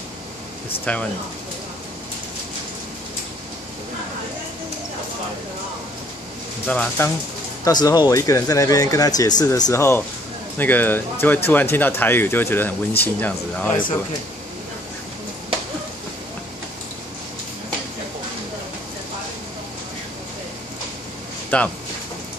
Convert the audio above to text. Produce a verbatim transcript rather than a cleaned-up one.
It's Taiwan。你知道吗？当到时候我一个人在那边跟他解释的时候，那个就会突然听到台语，就会觉得很温馨这样子，然后就不会。Done。